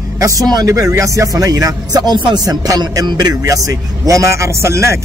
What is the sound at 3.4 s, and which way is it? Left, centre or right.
A man's voice, right.